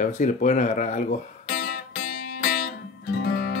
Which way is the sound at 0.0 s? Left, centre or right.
Left.